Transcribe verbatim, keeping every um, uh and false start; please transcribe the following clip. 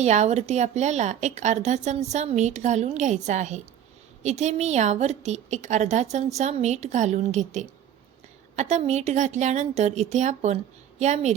यावरती आपल्याला एक अर्धा चमचा मीठ घालून घ्यायचा आहे. इथे मी यावरती एक अर्धा चमचा मीठ घालून घेते. आता मीठ घातल्यानंतर इथे आपण या मिर.